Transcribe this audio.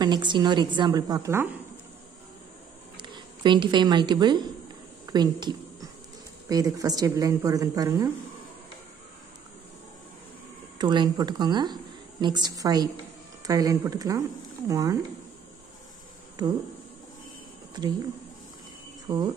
இப்போ நெக்ஸ்ட் இன்னொரு எக்ஸாம்பிள் பார்க்கலாம். 25 மல்டிபிள் 20. இப்போ இதுக்கு ஃபஸ்ட் எப்படி லைன் போகிறதுன்னு பாருங்கள். 2 லைன் போட்டுக்கோங்க. நெக்ஸ்ட் 5 லைன் போட்டுக்கலாம். 1 2 3 4.